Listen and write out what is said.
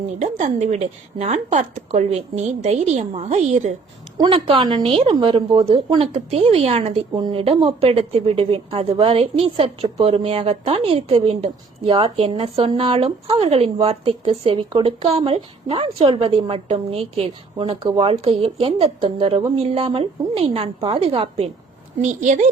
என்னிடம் தந்துவிடு, நான் பார்த்துக் கொள்வேன். நீ தைரியமாக இரு. உனக்கான நேரம் வரும்போது உனக்கு தேவையானதை உன்னிடம் ஒப்படைத்து விடுவேன். அதுவரை நீ சற்று பொறுமையாகத்தான் இருக்க வேண்டும். யார் என்ன சொன்னாலும் அவர்களின் வார்த்தைக்கு செவி கொடுக்காமல் நான் சொல்வதை மட்டும் நீ கேள். உனக்கு வாழ்க்கையில் எந்த தொந்தரவும் இல்லாமல் உன்னை நான் பாதுகாப்பேன். நீ எதை